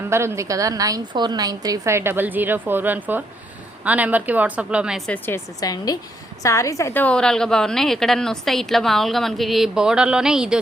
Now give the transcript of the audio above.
Number ఉంది కదా, 9493500414. ఆ నెంబర్కి వాట్సాప్లో మెసేజ్ చేసేసేయండి. శారీస్ అయితే ఓవరాల్గా బాగున్నాయి. ఎక్కడన్నా వస్తే ఇట్లా మామూలుగా మనకి బోర్డర్లోనే ఇది.